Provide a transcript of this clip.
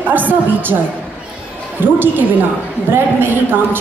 अरसा बीत जाए, रोटी के बिना ब्रेड में ही काम।